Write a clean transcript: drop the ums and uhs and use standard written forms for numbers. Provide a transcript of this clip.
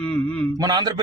మన ఆంధ్రప్రదేశ్.